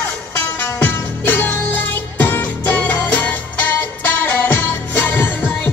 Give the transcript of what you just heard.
You gon' like that? Da da da da da da da.